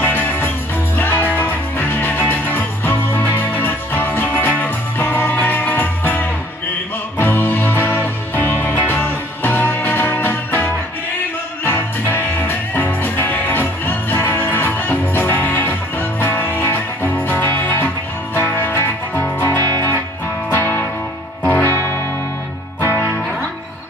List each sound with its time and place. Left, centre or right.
0.0 s music: left
22.8 s music: right